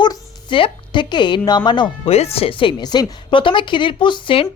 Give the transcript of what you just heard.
Shape থেকে নামানো হয়েছে সেই মেশিন। প্রথমে খিদিরপুর সেন্ট।